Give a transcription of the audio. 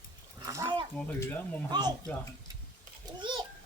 Mau bilang mau makan.